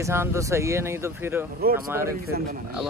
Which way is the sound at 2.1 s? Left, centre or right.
Right.